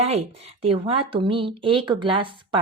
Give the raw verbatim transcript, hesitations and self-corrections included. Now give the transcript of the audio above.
आहे तेव्हा तुम्ही एक ग्लास.